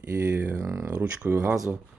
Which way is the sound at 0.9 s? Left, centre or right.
Right.